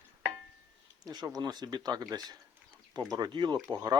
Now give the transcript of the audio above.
І щоб воно собі так десь поброділо, пограло.